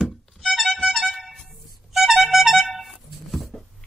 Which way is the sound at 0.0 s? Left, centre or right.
Centre.